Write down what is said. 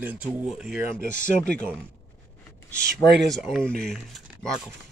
Into it here, I'm just simply gonna spray this on the microphone.